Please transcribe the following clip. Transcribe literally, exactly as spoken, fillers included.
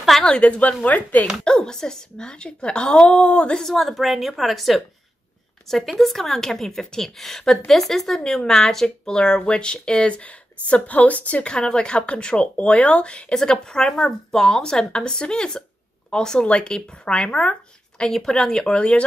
Finally, there's one more thing. Oh, what's this? Magic Blur. Oh, this is one of the brand new products too. So I think this is coming on campaign fifteen. But this is the new Magic Blur, which is supposed to kind of like help control oil. It's like a primer balm. So I'm, I'm assuming it's also like a primer, and you put it on the oily areas.